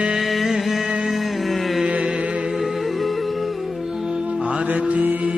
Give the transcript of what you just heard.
आरती।